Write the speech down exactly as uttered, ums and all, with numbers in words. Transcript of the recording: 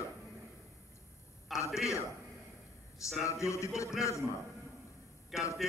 Αντρία, στρατιωτικό πνεύμα,